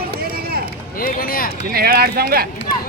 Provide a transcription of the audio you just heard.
ಇನ್ನ ಹೇಳ ಆಡ್ಸಂಗ.